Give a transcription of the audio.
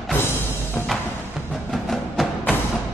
(no speech)